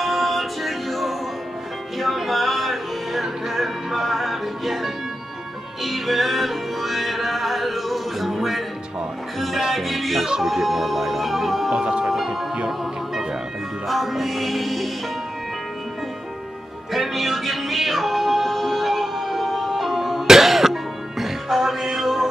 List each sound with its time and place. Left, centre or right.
0.0 s music: centre
9.8 s music: centre
11.7 s music: right
13.8 s music: centre
16.9 s music: centre